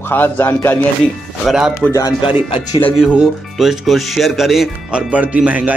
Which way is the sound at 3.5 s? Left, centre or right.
Centre.